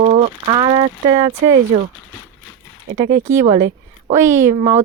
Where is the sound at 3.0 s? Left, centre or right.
Right.